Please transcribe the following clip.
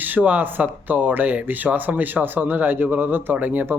വിശ്വാസത്തോടെ, വിശ്വാസം വിശ്വാസം എന്ന് രാജു ബ്രദർ തുടങ്ങിയപ്പോൾ.